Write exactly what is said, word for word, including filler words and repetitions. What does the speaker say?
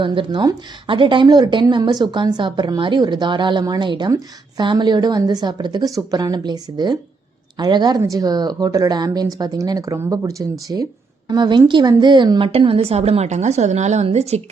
வந்திருந்தோம். At a டைமில் ஒரு டென் மெம்பர்ஸ் உட்காந்து சாப்பிட்ற மாதிரி ஒரு தாராளமான இடம். ஃபேமிலியோடு வந்து சாப்பிட்றதுக்கு சூப்பரான பிளேஸ் இது. அழகாக இருந்துச்சு. ஹோட்டலோட ஆம்பியன்ஸ் பார்த்தீங்கன்னா எனக்கு ரொம்ப பிடிச்சிருந்துச்சி. நம்ம வெங்கி வந்து மட்டன் வந்து சாப்பிட மாட்டாங்க. ஸோ அதனால வந்து சிக்கன்.